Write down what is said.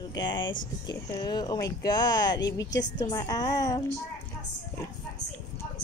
Guys, look at her. Oh my god, it reaches to my arm.